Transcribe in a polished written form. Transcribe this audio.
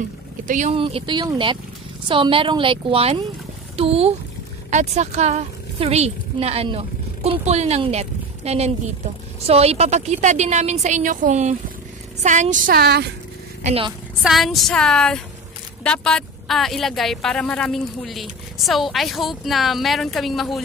Ito yung net. So, merong like 1, 2, at saka 3 na ano, kumpol ng net na nandito. So, ipapakita din namin sa inyo kung saan siya dapat ilagay para maraming huli. So, I hope na meron kaming mahuli.